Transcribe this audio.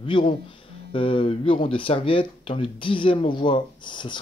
8 ronds de serviettes. Dans le dixième, on voit, ça.